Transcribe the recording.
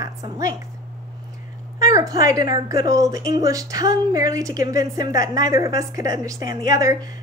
At some length. I replied in our good old English tongue, merely to convince him that neither of us could understand the other.